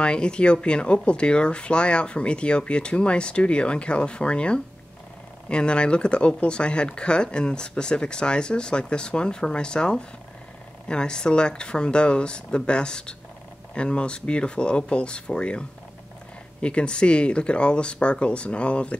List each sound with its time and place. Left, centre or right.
0.0 s speech: centre
16.6 s speech: centre